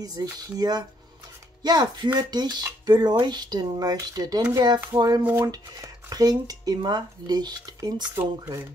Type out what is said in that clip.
Sich hier ja für dich beleuchten möchte, denn der Vollmond bringt immer Licht ins Dunkel.